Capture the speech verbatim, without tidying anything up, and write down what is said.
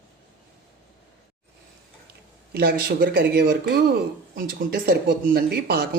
ఇలాగ షుగర్ కరిగే వరకు ఉంచుకుంటే సరిపోతుందండి. పాకం.